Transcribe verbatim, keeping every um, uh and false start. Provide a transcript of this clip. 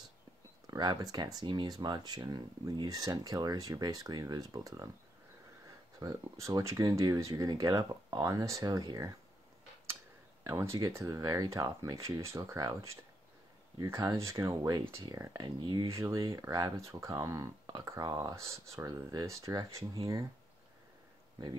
Rabbits can't see me as much, and when you use scent killers, you're basically invisible to them. So, so what you're gonna do is you're gonna get up on this hill here, and once you get to the very top, make sure you're still crouched. You're kinda just gonna wait here, and usually rabbits will come across sort of this direction here, maybe.